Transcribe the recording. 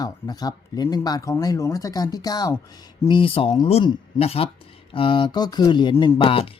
9 นะครับเหรียญ1บาทของในหลวงรัชกาลที่ 9 มี 2 รุ่นนะครับ ก็คือเหรียญ1บาท